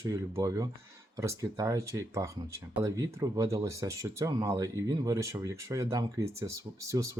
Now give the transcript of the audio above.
Любов'ю, розквітаючи і пахнучи. Але вітру видалося, що цього мало, і він вирішив: якщо я дам квітці всю свою